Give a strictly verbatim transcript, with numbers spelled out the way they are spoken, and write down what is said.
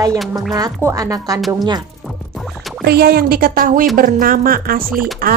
Yang mengaku anak kandungnya. Pria yang diketahui bernama asli.